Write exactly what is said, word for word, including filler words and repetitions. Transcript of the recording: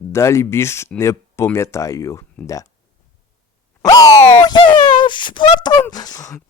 Далі більш не пам'ятаю, де. О, є, Платон!